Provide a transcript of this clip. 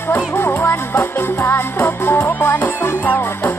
ทวนทวนบ่เป็นการรบกวนซุมเจ้าดอก